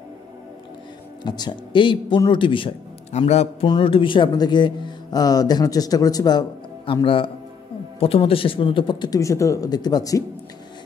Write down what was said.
আচ্ছা, এই 15টি বিষয় আমরা 15টি বিষয় আপনাদেরকে দেখানোর চেষ্টা করেছি, বা আমরা প্রথমত শেষ পর্যন্ত প্রত্যেকটি বিষয় তো দেখতে পাচ্ছি।